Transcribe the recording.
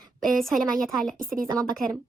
Söylemen yeterli. İstediğin zaman bakarım.